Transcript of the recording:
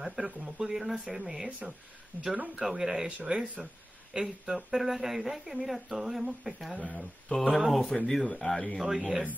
Ay, pero ¿cómo pudieron hacerme eso? Yo nunca hubiera hecho eso. Esto, pero la realidad es que, mira, todos hemos pecado. Claro. Todos hemos ofendido a alguien en algún momento.